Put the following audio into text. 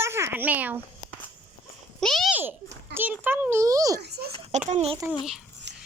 อาหารแมว นี่ กินต้นนี้ ไอ้ต้นนี้ต้นนี้